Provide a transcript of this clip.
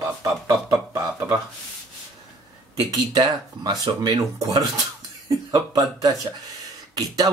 Pa, pa, pa, pa, pa, pa, pa. Te quita más o menos un cuarto de la pantalla, que está.